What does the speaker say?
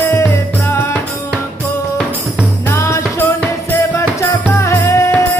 प्राणों को नाश होने से बचाता है।